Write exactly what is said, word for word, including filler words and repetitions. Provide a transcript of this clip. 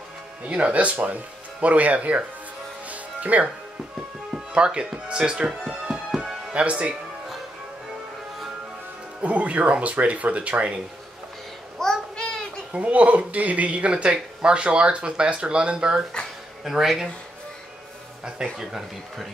Now, you know this one. What do we have here? Come here. Park it, sister. Have a seat. Ooh, you're almost ready for the training. Whoa, Dee Dee, you gonna take martial arts with Master Lunenburg and Reagan? I think you're gonna be pretty.